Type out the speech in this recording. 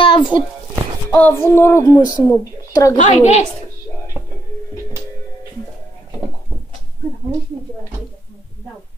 A avut noroc, mă, să mă tragă de Hai, next!